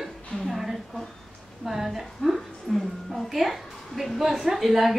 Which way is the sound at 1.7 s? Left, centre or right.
Centre.